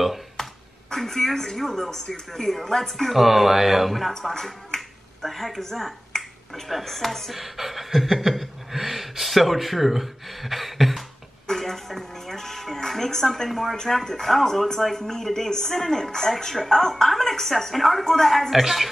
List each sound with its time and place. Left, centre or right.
0.4 s speech: centre
3.1 s speech: centre
4.1 s speech: centre
11.4 s music: centre
13.5 s speech: centre
18.5 s speech: centre